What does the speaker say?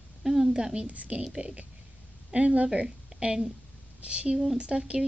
My mom got me this guinea pig, and I love her, and she won't stop giving.